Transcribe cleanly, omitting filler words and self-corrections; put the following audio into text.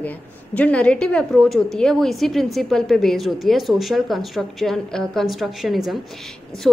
हैं। जो narrative approach होती है वो इसी प्रिंसिपल पे बेस्ड होती है, सोशल कंस्ट्रक्शनिज्म।